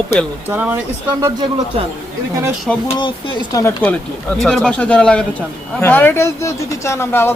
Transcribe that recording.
Opel. যারা মানে standard যেগুলো চান, এখানে সবগুলো হচ্ছে স্ট্যান্ডার্ড কোয়ালিটি। নিজের বাসায় যারা লাগাতে চান, আর ভ্যারাইটিস যদি চান আমরা আলাদা।